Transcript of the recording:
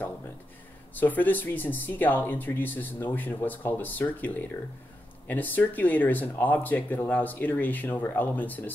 Element. So for this reason, CGAL introduces the notion of what's called a circulator. And a circulator is an object that allows iteration over elements in a